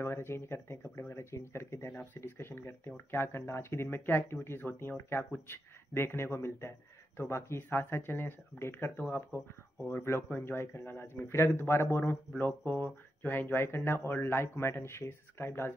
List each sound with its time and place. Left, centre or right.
0.0 s speech: left